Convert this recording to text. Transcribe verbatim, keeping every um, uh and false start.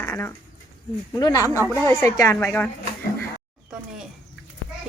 เนาะ มึงดูน้ำมันออกได้เลยใส่จานไว้ก่อน ตัวนี้